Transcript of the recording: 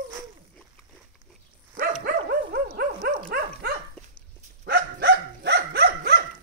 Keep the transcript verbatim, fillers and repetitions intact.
(no speech)